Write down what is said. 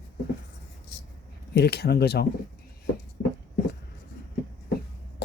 이렇게 하는 거죠.